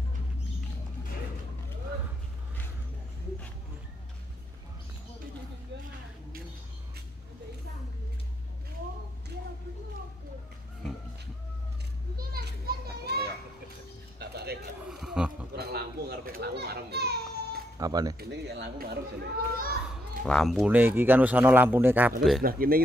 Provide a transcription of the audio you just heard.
Kurang lampu, ngarepe lampu marem. Apa nih? Ini kayak lampu marem jane. Lampune iki kan wis ana lampune kabeh. Sebelah kene.